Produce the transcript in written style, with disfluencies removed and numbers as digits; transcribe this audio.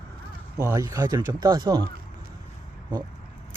와, 이 가지는 좀 따서.